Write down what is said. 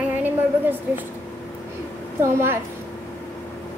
Hair anymore because there's so much.